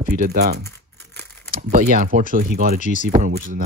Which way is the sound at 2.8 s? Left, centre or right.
Left.